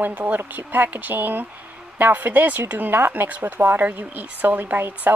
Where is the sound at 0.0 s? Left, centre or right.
Right.